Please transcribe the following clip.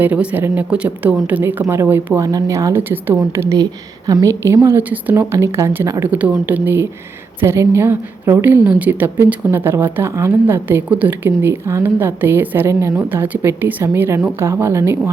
భైరవ్ శరణ్యకు చెప్తూ ఉంటుంది. ఇక మరోవైపు అనన్య ఆలోచిస్తూ ఉంటుంది. అమ్మి ఏం ఆలోచిస్తున్నావు అని కాంచన అడుగుతూ ఉంటుంది. శరణ్య రౌడీల నుంచి తప్పించుకున్న తర్వాత ఆనంద అత్తయ్యకు దొరికింది. ఆనంద అత్తయ్యే శరణ్యను దాచిపెట్టి సమీరను కావాలని.